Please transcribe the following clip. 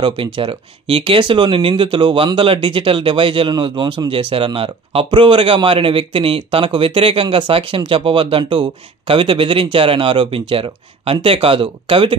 ఆరోపించారు. ఈ కేసులోని నిందితులు వందల డిజిటల్ డివైజులను ధ్వంసం చేశారన్నారు. అప్రూవర్గా మారిన వ్యక్తిని తనకు వ్యతిరేకంగా సాక్ష్యం చెప్పవద్దంటూ కవిత బెదిరించారని ఆరోపించారు. అంతేకాదు, కవిత.